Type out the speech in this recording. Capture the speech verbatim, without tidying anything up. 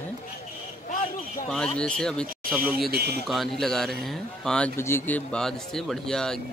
है। पाँच बजे से अभी सब लोग ये देखो दुकान ही लगा रहे हैं। पाँच बजे के बाद से बढ़िया।